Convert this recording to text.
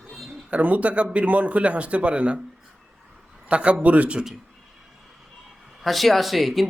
কারণ মুতাকাব্বির মন খুলে হাসতে পারে না, তাকাব্বুরের চোটে হাসি আসে, কিন্তু।